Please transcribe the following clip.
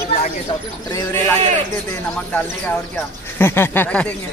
लाके सब ट्रे व्रे लाके रख देते हैं, नमक डालने का और क्या रख देंगे।